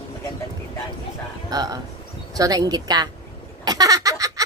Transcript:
Magandang tindahan sa Oo. So, nainggit ka?